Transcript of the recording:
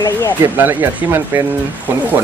ละเอียด เก็บรายละเอียดที่มันเป็นขนขน